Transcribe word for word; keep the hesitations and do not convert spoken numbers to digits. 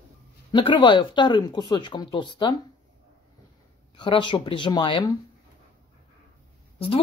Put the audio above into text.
Накрываю вторым кусочком тоста. Хорошо прижимаем. С двух